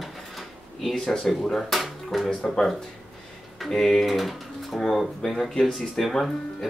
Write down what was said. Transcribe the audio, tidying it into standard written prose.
Y se asegura con esta parte. Como ven aquí, el sistema es